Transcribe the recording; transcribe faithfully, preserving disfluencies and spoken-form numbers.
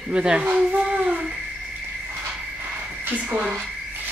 With her. Oh, look. He's going.